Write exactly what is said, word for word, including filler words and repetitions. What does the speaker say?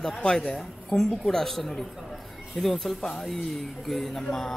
ದಪ್ಪ ಇದೆ, ಕೊಂಬು ಕೂಡ ಅಷ್ಟೇ ನೋಡಿ. ಇದು ಒಂದು ಸ್ವಲ್ಪ ಈ ನಮ್ಮ.